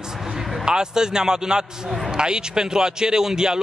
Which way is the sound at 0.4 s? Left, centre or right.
Centre.